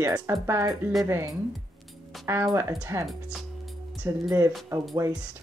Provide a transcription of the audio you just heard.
It's about living our attempt to live a waste.